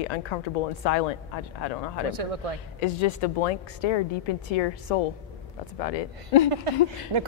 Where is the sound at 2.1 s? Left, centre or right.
Right.